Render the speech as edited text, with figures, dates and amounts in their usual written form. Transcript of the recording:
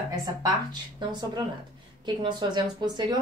Essa parte não sobrou nada. O que que nós fazemos posteriormente?